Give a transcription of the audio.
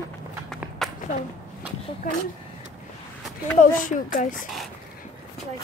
So, we're gonna Oh shoot, guys. Like.